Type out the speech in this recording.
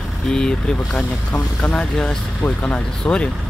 И привыкание к Канаде, ой, Канаде, sorry.